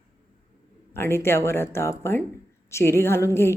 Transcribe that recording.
आणि त्यावर आता आपण चेरी घालून घ्यायची.